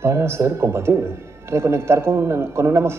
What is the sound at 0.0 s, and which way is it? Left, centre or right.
A man's voice, right.